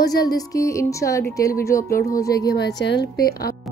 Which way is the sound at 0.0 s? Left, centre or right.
Centre.